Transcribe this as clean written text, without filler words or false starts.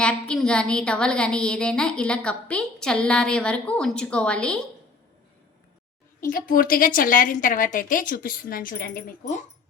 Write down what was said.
Napkin కానీ towel కానీ ఏదైనా ఇలా కప్పి చల్లారే వరకు ఉంచుకోవాలి. ఇంకా పూర్తిగా చల్లారిన తర్వాత అయితే చూపిస్తున్నాను చూడండి మీకు.